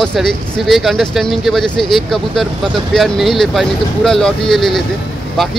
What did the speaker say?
बहुत सारे सिर्फ एक अंडरस्टैंडिंग की वजह से एक कबूतर मतलब पेयर नहीं ले पाए, नहीं तो पूरा लॉट ही ये ले लेते। बाकी।